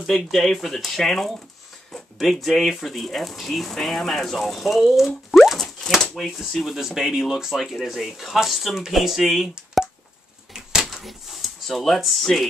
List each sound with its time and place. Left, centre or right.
0.0 s speech: centre
2.4 s speech: centre
10.5 s a sound: centre
11.1 s speech: centre